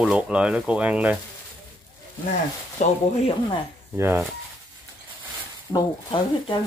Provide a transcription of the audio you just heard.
Luộc lại để cô ăn đây. Nè, sổ bảo hiểm nè. Dạ. Đủ thứ hết trơn.